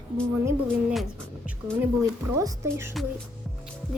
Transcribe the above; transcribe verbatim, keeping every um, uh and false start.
Бо вони були не з баночкою, вони були просто йшли.